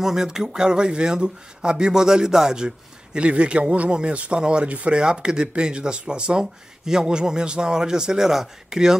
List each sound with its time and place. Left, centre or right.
0.0 s speech: centre